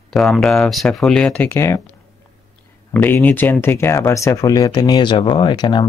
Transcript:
তো আমরা সেফোলিয়া থেকে আমরা ইউনিচেন থেকে আবার সেফোলিয়াতে নিয়ে যাব। এখানে।